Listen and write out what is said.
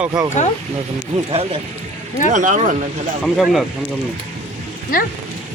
খাও খাও খাও। না, না, না, আমি খাব না, আমি খাব না। না।